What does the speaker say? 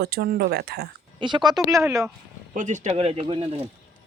প্রচণ্ড ব্যথা। এসে কতগুলো হলো? 25টা করে, এই যে গইনা দেখেন।